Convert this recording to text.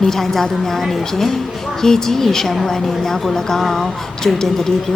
နေထိုင်ကြသူများအနေဖြင့် ရေကြီးရေလျှံမှုအန္တရာယ်များကို၎င်း ကြိုတင်သတိပြု။